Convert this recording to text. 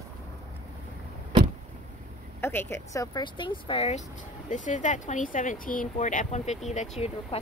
Okay, kids, so first things first, this is that 2017 Ford F-150 that you had requested.